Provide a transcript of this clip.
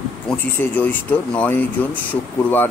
25শে জ্যৈষ্ঠ 9 জুন শুক্রবার।